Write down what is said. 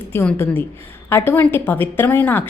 ఉంటుంది. అటువంటి పవిత్రమైన.